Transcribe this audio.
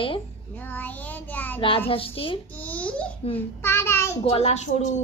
রাজহাঁসটির গলা সরু।